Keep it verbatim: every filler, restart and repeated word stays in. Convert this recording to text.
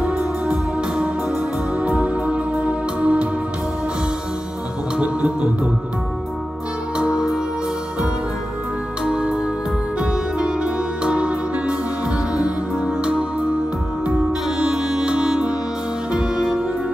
Ca khúc Đất nước tôi.